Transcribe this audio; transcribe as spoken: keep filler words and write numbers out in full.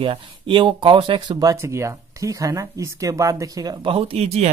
गया, ये वो कॉस एक्स बच गया, ठीक है ना। इसके बाद देखिएगा बहुत इजी है।